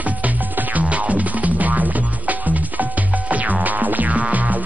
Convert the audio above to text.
(no speech)